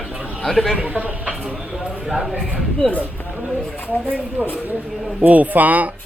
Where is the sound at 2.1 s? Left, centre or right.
Centre.